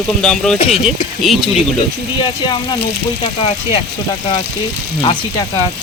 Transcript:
এরকম দাম রয়েছে এই যে এই চুড়িগুলো। চুড়ি আছে আপনার 90 টাকা আছে, 100 টাকা আছে, 80 টাকা আছে।